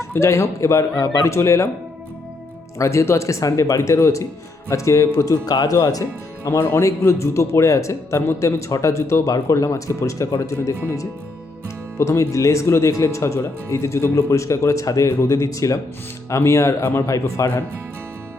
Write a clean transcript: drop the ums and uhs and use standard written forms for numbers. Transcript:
তো যাই হোক, এবার বাড়ি চলে এলাম। আর যেহেতু আজকে সানডে বাড়িতে রয়েছি, আজকে প্রচুর কাজও আছে। আমার অনেকগুলো জুতো পড়ে আছে, তার মধ্যে আমি 6টা জুতো বার করলাম আজকে পরিষ্কার করার জন্য। দেখুন এই যে প্রথমে লেসগুলো দেখলেন 6 জোড়া, এই যে জুতোগুলো পরিষ্কার করে ছাদে রোদে দিচ্ছিলাম আমি আর আমার ভাইপো ফারহান।